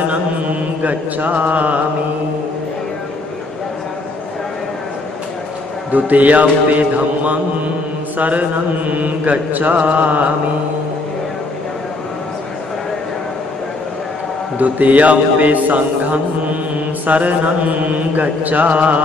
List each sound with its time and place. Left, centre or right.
0.8 s mantra: right
5.9 s mantra: right
8.2 s mantra: right
14.6 s mantra: right